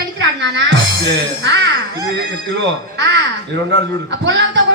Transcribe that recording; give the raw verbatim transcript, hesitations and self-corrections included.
పనికిరాడు నాన్న. ఏ, ఆ, ఇది ఇదిగో ఆ. ఈడు ఉన్నాడు చూడు. ఆ పుల్లలతో.